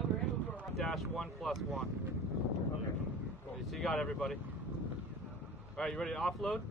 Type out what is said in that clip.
Dash 1 plus 1. Okay. Cool. So you got everybody. All right, you ready to offload?